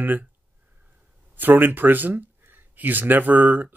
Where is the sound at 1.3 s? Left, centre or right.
Right.